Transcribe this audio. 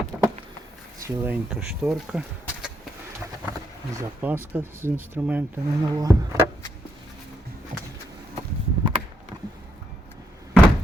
Ціленька шторка. Запаска з інструментами нова.